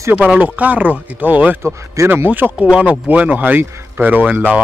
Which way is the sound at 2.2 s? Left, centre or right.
Right.